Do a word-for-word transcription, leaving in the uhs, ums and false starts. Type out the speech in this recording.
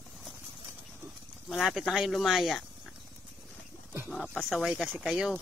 Malapit na kayo lumaya. Mga pasaway kasi kayo.